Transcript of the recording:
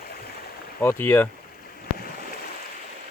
От є.